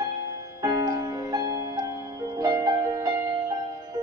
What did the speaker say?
(no speech)